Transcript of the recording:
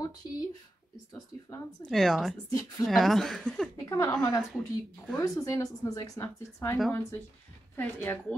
Motiv. Ist das die Pflanze? Ich glaub, das ist die Pflanze. Ja. Hier kann man auch mal ganz gut die Größe sehen. Das ist eine 86, 92. Fällt eher groß.